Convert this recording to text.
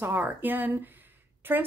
Are in.